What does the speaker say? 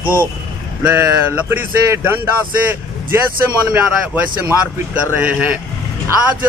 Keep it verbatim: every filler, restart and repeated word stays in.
को लकड़ी से, डंडा से, जैसे मन में आ रहा है वैसे मारपीट कर रहे हैं। आज।